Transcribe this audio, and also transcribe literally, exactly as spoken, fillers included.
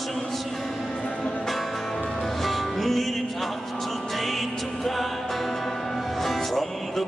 Minute after day to cry from the.